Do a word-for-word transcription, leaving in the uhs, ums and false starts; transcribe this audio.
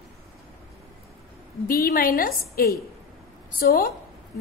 B minus A. So